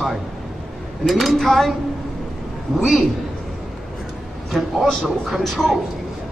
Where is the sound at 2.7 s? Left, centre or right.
Centre.